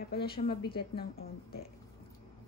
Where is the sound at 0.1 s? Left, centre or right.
Left.